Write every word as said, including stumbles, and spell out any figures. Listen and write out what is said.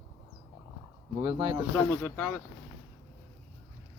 Бо ви знаєте, що Ну, а вдома зверталися?